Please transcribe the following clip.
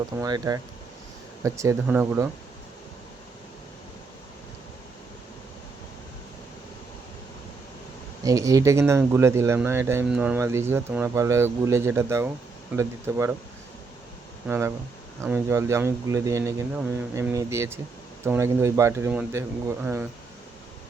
তোমার এটা হচ্ছে ধনে গুঁড়ো। এইটা কিন্তু আমি গুলে দিলাম না, এটা আমি নর্মাল দিয়েছি। তোমরা পারলে গুলে যেটা দাও ওটা দিতে পারো। না দেখো, আমি জল দিয়ে আমি গুলে দিয়ে নি, কিন্তু আমি এমনি দিয়েছি। তোমরা কিন্তু ওই বাটির মধ্যে।